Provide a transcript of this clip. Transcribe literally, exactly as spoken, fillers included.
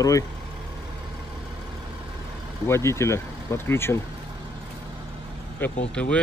У водителя подключен Apple T V.